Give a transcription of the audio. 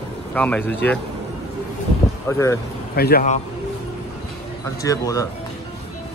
刚刚美食街，而且看一下哈，它是接驳的。